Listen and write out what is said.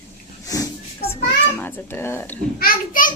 कसं व्हायचं माझं तर.